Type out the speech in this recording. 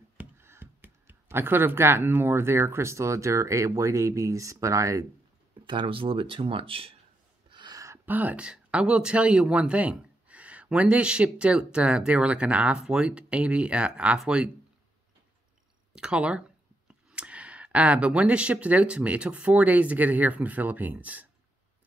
I could have gotten more of their crystal, their white ABs, but I thought it was a little bit too much. But I will tell you one thing. When they shipped out, they were like an off-white AB, off-white color. But when they shipped it out to me, it took 4 days to get it here from the Philippines.